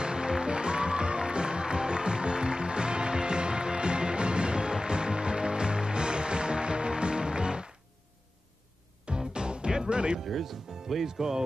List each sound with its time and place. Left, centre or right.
0.0 s music: right
9.0 s music: right
10.2 s speech: centre
11.1 s speech: centre